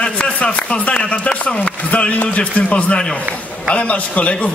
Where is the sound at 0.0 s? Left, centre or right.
Left.